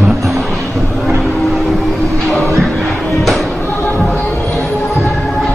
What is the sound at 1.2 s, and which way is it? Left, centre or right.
Vehicle, centre.